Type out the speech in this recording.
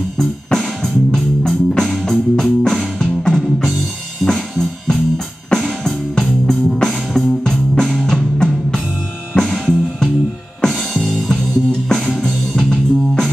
(no speech)